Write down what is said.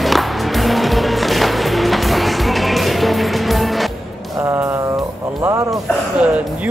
A lot of new